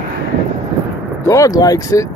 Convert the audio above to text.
Dog likes it.